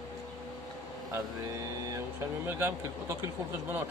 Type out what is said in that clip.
אז ירושלמי אומר גם אותו קלקול חשבונות.